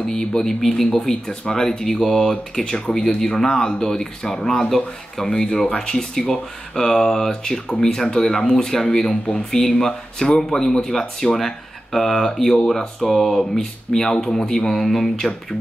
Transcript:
Di bodybuilding o fitness, magari ti dico che cerco video di Ronaldo, di Cristiano Ronaldo, che è un mio idolo calcistico, cerco, mi sento della musica, mi vedo un po' un film. Se vuoi un po' di motivazione, io ora mi automotivo, non c'è più.